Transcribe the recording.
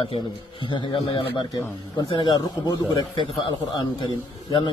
Barkeelu bi, yàlla na Yàlla barkeel. Kon Sénégal, ruq boo dugg rek fekk fa Alquranul Karim. Yàlla.